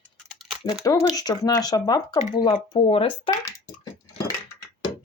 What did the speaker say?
Для того, щоб наша бабка була пориста.